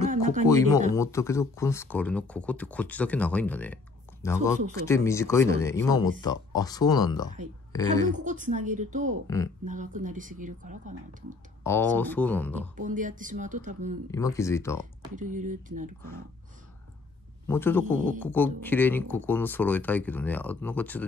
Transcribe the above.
ここ今思ったけど、このスカルのここってこっちだけ長いんだね。長くて短いんだね。今思った。あ、そうなんだ。はい。多分ここつなげると長くなりすぎるからかなと思った。ああ、そうなんだ。一本でやってしまうと多分今気づいた。ゆるゆるってなるから。もうちょっとここ綺麗にここの揃えたいけどね。あとなんかちょっと。